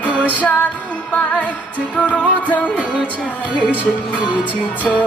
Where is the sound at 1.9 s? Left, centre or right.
Left.